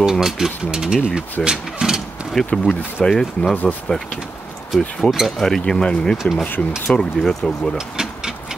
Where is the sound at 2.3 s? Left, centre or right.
Centre.